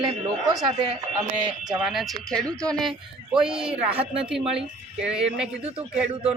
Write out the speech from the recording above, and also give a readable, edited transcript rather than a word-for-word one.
એટલે લોકો સાથે અમે જવાના છીએ. ખેડૂતોને કોઈ રાહત નથી મળી કે એમને કીધું હતું ખેડૂતો.